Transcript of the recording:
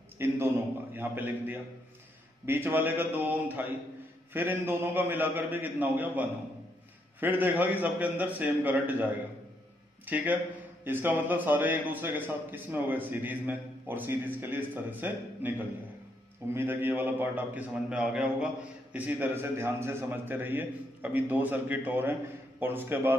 इन दोनों का यहाँ पे लिख दिया, बीच वाले का 2 ओम था ही, फिर इन दोनों का मिलाकर भी कितना हो गया 1 ओम। फिर देखा कि सबके अंदर सेम करंट जाएगा, ठीक है, इसका मतलब सारे एक दूसरे के साथ किस में हो गए, सीरीज में, और सीरीज के लिए इस तरह से निकल जाएगा। उम्मीद है कि ये वाला पार्ट आपकी समझ में आ गया होगा। इसी तरह से ध्यान से समझते रहिए। अभी 2 सर्किट और हैं और उसके बाद।